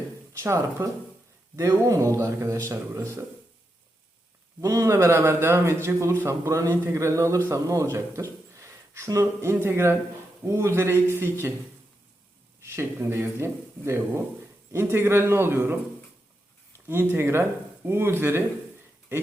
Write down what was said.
Çarpı du mu oldu arkadaşlar burası? Bununla beraber devam edecek olursam, buranın integralini alırsam ne olacaktır? Şunu integral u üzeri eksi 2 şeklinde yazayım. Du. İntegralini alıyorum. İntegral u üzeri.